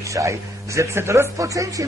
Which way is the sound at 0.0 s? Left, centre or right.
Right.